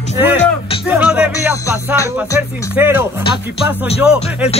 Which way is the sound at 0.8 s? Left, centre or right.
Centre.